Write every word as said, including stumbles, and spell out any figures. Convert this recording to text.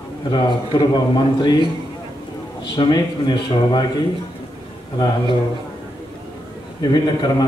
र पूर्व मन्त्री समेत हुने सहभागी र हाम्रो विभिन्न कर्म।